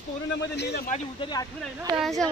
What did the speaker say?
कोरोनामध्ये मेला, माझी उधारी आठवण आहे ना. तर.